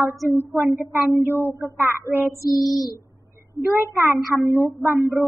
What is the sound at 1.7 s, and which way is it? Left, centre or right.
Speech, right.